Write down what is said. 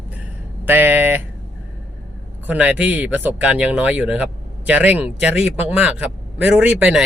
แต่ คนไหนที่ประสบการณ์ยังน้อยอยู่นะครับ จะเร่งจะรีบมากๆครับ ไม่รู้รีบไปไหน